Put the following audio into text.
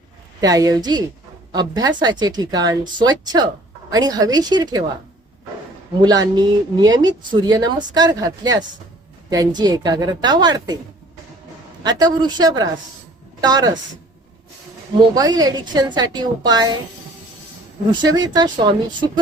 त्याऐवजी अभ्यासाचे ठिकाण स्वच्छ आणि हवेशीर ठेवा. मुलांनी नियमित सूर्यनमस्कार घातल्यास त्यांची एकाग्रता वाढते. आता वृषभ रास, टॉरस. मोबाईल ॲडिक्शनसाठी उपाय. वृषभेचा स्वामी शुक्र.